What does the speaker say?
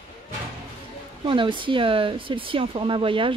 On a aussi celle-ci en format voyage.